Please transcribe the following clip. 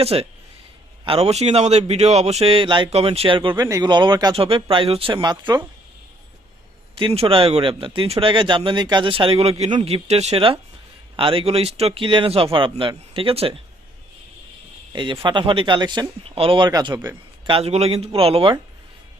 আছে? আর অবশ্যই কিন্তু আমাদের ভিডিও অবশ্যই like, comment, share করবেন। এগুলো অল ওভার কাজ হবে। প্রাইস হচ্ছে মাত্র 300 টাকা করে। আপনার 300 টাকায় জামদানি কাজের শাড়িগুলো কিনুন, গিফটের সেরা। আর এগুলো stock clearance offer আপনার, ঠিক আছে? এই যে ফাটাফাটি collection, all over কাজ হবে। কাজগুলো কিন্তু পুরো অল ওভার।